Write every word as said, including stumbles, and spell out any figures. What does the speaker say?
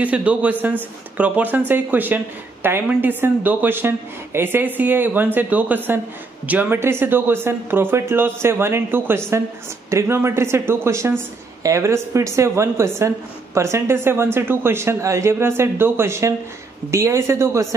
से दो question, proportion से एक question, time and distance दो question, S I C I one से दो क्वेश्चन, ज्योमेट्री से दो question, profit loss से one and two question, trigonometry से two question, average speed से one question, percentage से वन से to question, algebra से दो question, D I से दो क्वेश्चन।